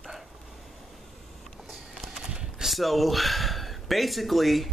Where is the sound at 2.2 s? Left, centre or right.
Right.